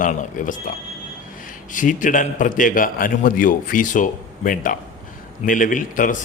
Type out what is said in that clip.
വ്യവസ്ഥ. ഷീറ്റിടാൻ പ്രത്യേക അനുമതിയോ ഫീസോ വേണ്ട. നിലവിൽ ടെറസ്.